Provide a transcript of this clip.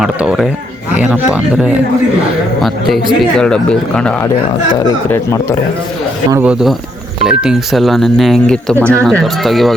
ಮಾಡ್ತವ್ರೆ. ಏನಪ್ಪ ಅಂದರೆ ಮತ್ತೆ ಸ್ಪೀಕರ್ ಡಬ್ಬಿ ಇಟ್ಕೊಂಡು ಹಾಡು ಹೇಳ್ತಾರೆ, ಕ್ರಿಯೇಟ್ ಮಾಡ್ತಾರೆ. ನೋಡ್ಬೋದು ಲೈಟಿಂಗ್ಸ್ ಎಲ್ಲ. ನಿನ್ನೆ ಹೆಂಗಿತ್ತು ಮನೆ ನಾನು ತೋರಿಸ್ದಾಗ, ಇವಾಗ.